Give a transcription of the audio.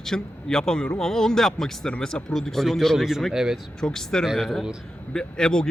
İçin yapamıyorum ama onu da yapmak isterim. Mesela prodüksiyon işine Prodüktör olursun. girmek çok isterim yani. Evet, olur. Bir Ebo.